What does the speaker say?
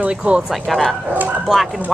Really cool. It's like got a black and white.